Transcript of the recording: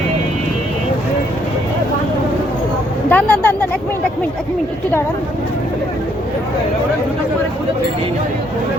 দাঁড়ান দাঁড়ান দাঁড়ান, এক মিনিট এক মিনিট এক মিনিট, একটু দাঁড়ান।